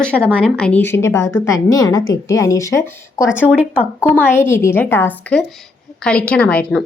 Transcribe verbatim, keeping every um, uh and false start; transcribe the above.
ശതമാനം അനീഷിന്റെ ഭാഗത്ത് തന്നെയാണ് തെറ്റ്. അനീഷ് കുറച്ചുകൂടി പക്വമായ രീതിയിൽ ടാസ്ക് കളിക്കണമായിരുന്നു.